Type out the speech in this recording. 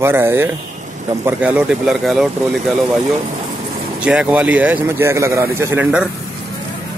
है ये डंपर कह लो, टिपलर कह लो, ट्रॉली कह लो भाइयों, जैक वाली है, इसमें जैक लग रहा नीचे सिलेंडर।